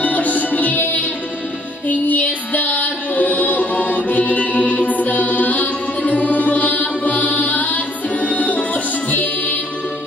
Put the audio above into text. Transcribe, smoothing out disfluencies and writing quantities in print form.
Не здоровится, ну а батюшке.